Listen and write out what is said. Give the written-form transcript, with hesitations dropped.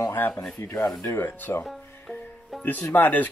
Won't happen if you try to do it. So this is my